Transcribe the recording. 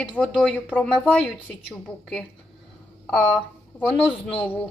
Під водою промиваю ці чубуки, а воно знову.